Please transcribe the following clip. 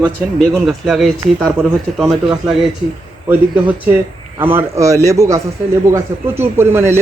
পাচ্ছেন বেগুন গাছ লাগিয়েছি, তারপরে হচ্ছে টমেটো গাছ লাগিয়েছি, ওই দিক দিয়ে হচ্ছে আমার লেবু গাছ আছে, লেবু গাছে প্রচুর পরিমাণে।